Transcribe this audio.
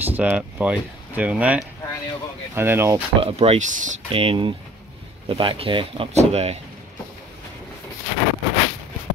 Just by doing that, and then I'll put a brace in the back here up to there.